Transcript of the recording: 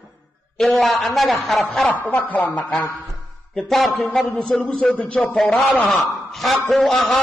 Ilaa annaga xaraf xaraf uma kala naqaan. Kitaabkii Nabi Muuse lagu soo dejiyo Towraadaha xaquu ahaa.